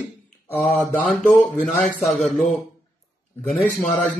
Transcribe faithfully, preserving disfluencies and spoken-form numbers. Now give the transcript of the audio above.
ఆ దాంట్లో వినాయక్ సాగర్ లో గణేష్ మహారాజ్.